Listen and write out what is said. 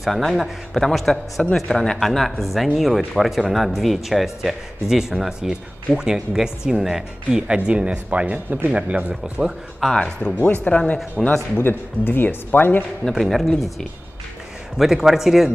Функционально, потому что, с одной стороны, она зонирует квартиру на две части. Здесь у нас есть кухня, гостиная и отдельная спальня, например, для взрослых, а с другой стороны у нас будет две спальни, например, для детей. В этой квартире